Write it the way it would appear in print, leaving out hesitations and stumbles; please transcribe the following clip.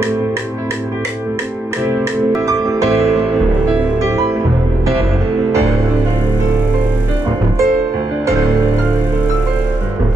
(no speech)